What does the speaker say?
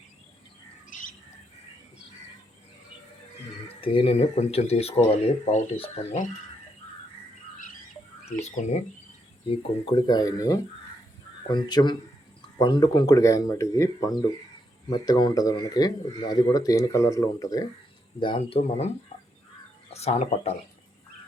తేనెను కొంచెం తీసుకోవాలి, పావు టీ స్పూను తీసుకొని ఈ కుంకుడుకాయని కొంచెం పండు కుంకుడుకాయ అనమాట. ఇది పండు మెత్తగా ఉంటుంది మనకి, అది కూడా తేనె కలర్లో ఉంటుంది. దాంతో మనం సాన పట్టాలి.